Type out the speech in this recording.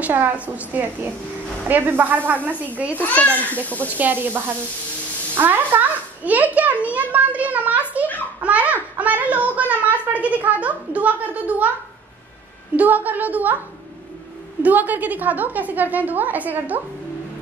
शरारत सूझती रहती है। अरे अभी बाहर भागना सीख गई है तो उससे डर, देखो कुछ कह रही है बाहर। हमारा काम ये क्या नीयत बांध रही हो नमाज की? हमारा लोगों को नमाज पढ़ के दिखा दो, दुआ कर दो, दुआ दुआ कर लो, दुआ दुआ करके दिखा दो, कैसे करते हैं दुआ, ऐसे कर दो।